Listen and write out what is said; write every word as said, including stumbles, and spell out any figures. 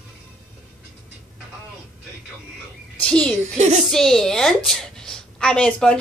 I'll take a milk. Two percent. I made a sponge.